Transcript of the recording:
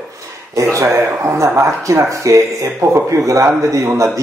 E cioè una macchina che è poco più grande di una